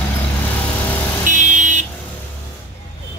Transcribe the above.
(no speech)